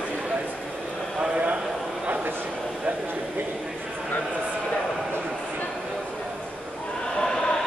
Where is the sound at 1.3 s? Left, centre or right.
Right.